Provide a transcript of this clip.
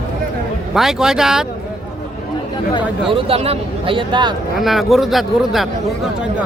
ভাই কয় দাঁত? গরুর দাম না ভাইয়ের দাম? না না, গরুর দাঁত, গরুর দাঁত।